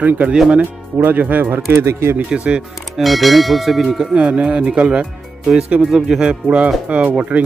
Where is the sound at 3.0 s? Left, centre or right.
Centre.